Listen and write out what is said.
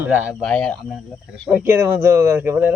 ভাই আপনার ওই কে রে মন বলে।